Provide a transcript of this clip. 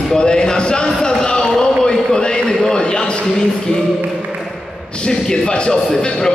Kolejna szansa dla OMOMO i kolejny gol. Jan Śliwiński. Szybkie dwa ciosy wyprowadził.